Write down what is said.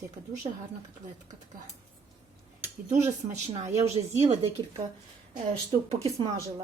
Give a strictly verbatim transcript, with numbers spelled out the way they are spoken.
Яка дуже гарна котлетка така. І дуже смачна. Я вже з'їла декілька штук, поки смажила.